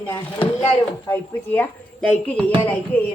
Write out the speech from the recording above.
പിന്നെ എല്ലാവരും ഹൈപ്പ് ചെയ്യുക, ലൈക്ക് ചെയ്യുക, ലൈക്ക് ചെയ്യുക.